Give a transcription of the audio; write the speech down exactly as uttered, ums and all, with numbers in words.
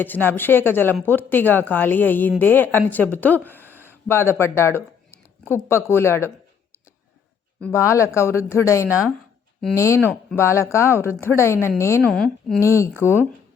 తెచ్చిన అభిషేక జలం పూర్తిగా ఖాళీ అయ్యిందే అని చెబుతూ బాధపడ్డాడు, కుప్పకూలాడు. బాలక వృద్ధుడైన నేను బాలక వృద్ధుడైన నేను నీకు.